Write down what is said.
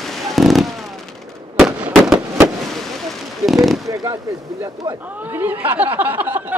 Tai tai prie gatvės bilietuot.